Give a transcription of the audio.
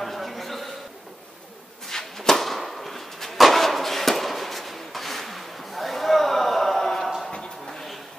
지키고 있었어.